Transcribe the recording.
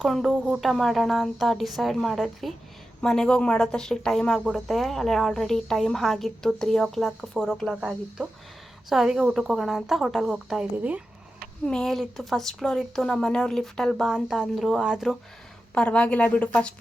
ಕೊಂಡು ಊಟ ಮಾಡೋಣ ಅಂತ ಡಿಸೈಡ್ ಮಾಡಿದ್ವಿ. ಮನೆಗೆ ಹೋಗಿ ಮಾಡೋದಷ್ಟಿಗೆ ಟೈಮ್ ಆಗಿಬಿಡುತ್ತೆ. ಅಲ್ಲಿ ಆಲ್ರೆಡಿ ಟೈಮ್ ಆಗಿತ್ತು, 3 o'clock 4 o'clock ಆಗಿತ್ತು. ಸೊ ಅದಕ್ಕೆ ಊಟಕ್ಕೆ ಹೋಗೋಣ ಅಂತ ಹೋಟೆಲ್ಗೆ ಹೋಗ್ತಾ ಇದ್ದೀವಿ. ಮೇಲಿತ್ತು, ಫಸ್ಟ್ ಫ್ಲೋರ್ ಇತ್ತು. ನಮ್ಮ ಮನೆಯವ್ರು ಲಿಫ್ಟಲ್ಲಿ ಬಾ ಅಂತ ಅಂದರು. ಆದರೂ ಪರವಾಗಿಲ್ಲ ಬಿಡು, ಫಸ್ಟ್.